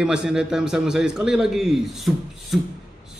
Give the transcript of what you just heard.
Masih datang bersama saya sekali lagi. Sup, sup.